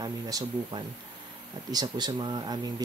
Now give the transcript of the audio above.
Aming nasubukan at isa po sa mga aming